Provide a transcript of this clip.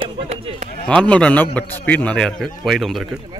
Normal run up, but speed நிறையா இருக்குது. White வந்திருக்கு.